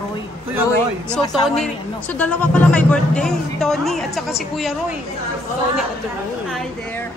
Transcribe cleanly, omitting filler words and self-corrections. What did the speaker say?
Kuya Roy. So Tony, so dalawa pala may birthday. Tony at saka si Kuya Roy. Tony at Roy. Hi there.